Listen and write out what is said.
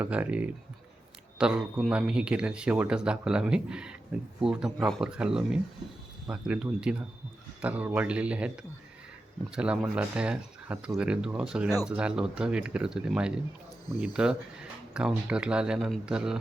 प्रकारे तरकून आम्ही हे केलं, शेवटच दाखवला मी, पूर्ण प्रॉपर खाल्लो मी. भाकरी 2-3 तर वाढलेले आहेत. मग चला म्हणलं आता हात वगैरे धुवा, सगळ्यांचं झालं होतं, वेट करत होते माझे. मग इथं काउंटरला आल्यानंतर.